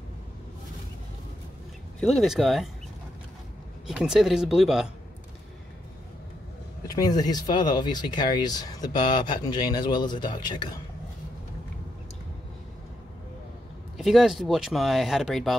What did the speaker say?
If you look at this guy, you can see that he's a blue bar, which means that his father obviously carries the bar pattern gene as well as the dark checker. If you guys did watch my How to Breed Bar.